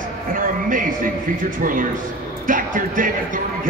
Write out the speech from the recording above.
And our amazing feature twirlers, Dr. David Thornton.